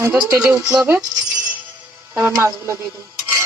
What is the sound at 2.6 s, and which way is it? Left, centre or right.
Speech, right.